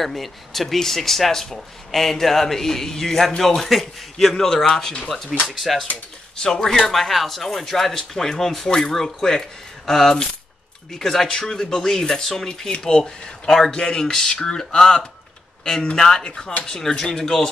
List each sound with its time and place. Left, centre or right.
0.0 s speech: centre
5.5 s speech: centre
6.3 s speech: centre
6.6 s speech: centre
12.8 s speech: left